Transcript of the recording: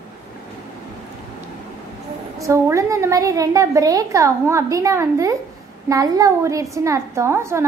So உளுந்து இந்த மாதிரி ரெண்டாக பிரேக் ஆகும் அப்படின்னா வந்து நல்லா ஊறிடுச்சுன்னு அர்த்தம். ஸோ.